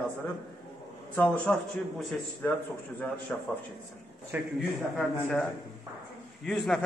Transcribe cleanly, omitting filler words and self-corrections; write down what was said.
Yazırıq. Çalışaq ki, bu seçkilər çox gözəl, şəffaf keçsin. 100 nəfərdirsə, 100 nəfər.